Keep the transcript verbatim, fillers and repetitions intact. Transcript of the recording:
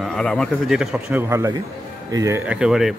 আর আমার কাছে যেটা সবসময় ভালো লাগে, এই যে একেবারে।